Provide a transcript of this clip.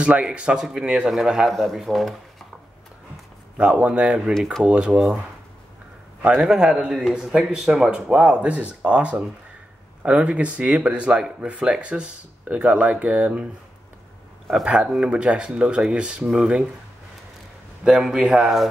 It's like exotic veneers. I never had that before. That one there, really cool as well. I never had any of these, so thank you so much. Wow, this is awesome. I don't know if you can see it, but it's like reflexes. It got like a pattern which actually looks like it's moving. Then we have